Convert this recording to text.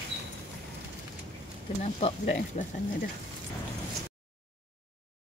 Kita nampak pula yang sebelah sana dah.